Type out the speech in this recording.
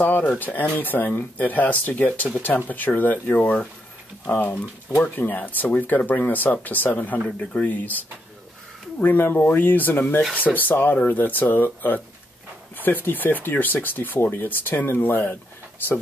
Solder to anything, it has to get to the temperature that you're working at. So we've got to bring this up to 700 degrees. Remember, we're using a mix of solder that's a 50-50 or 60-40. It's tin and lead. So